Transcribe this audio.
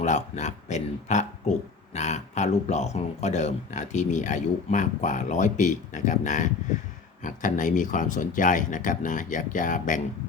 เรานะเป็นพระกรุนะพระรูปหล่อของหลวงพ่อเดิมนะที่มีอายุมากกว่า100 ปีนะครับนะ หากท่านไหนมีความสนใจนะครับนะอยากจะแบ่ง